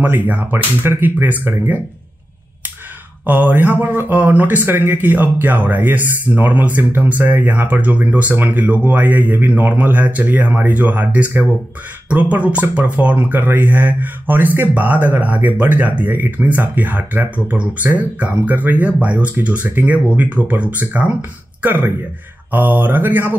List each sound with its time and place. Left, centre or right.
0.0 s speech: right
3.3 s speech: right